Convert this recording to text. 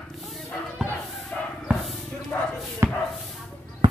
Sure mo kasi sila.